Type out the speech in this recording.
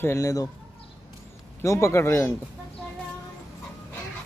खेलने दो, क्यों पकड़ रहे हो इनको?